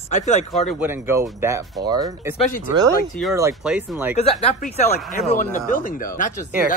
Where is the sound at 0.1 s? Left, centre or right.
Left.